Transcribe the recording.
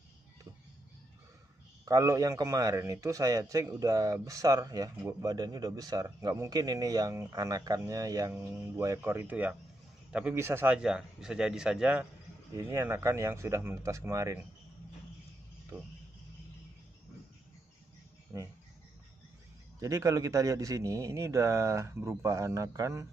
Tuh. Kalau yang kemarin itu saya cek udah besar ya, badannya udah besar. Nggak mungkin ini yang anakannya yang dua ekor itu ya. Tapi bisa saja, bisa jadi saja ini anakan yang sudah menetas kemarin. Tuh. Nih. Jadi kalau kita lihat di sini, ini udah berupa anakan.